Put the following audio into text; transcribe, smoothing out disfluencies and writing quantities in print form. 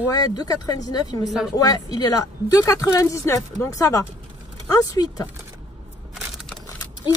Ouais, 2,99 il me semble. Ouais, il est là. 2,99, donc ça va. Ensuite, ils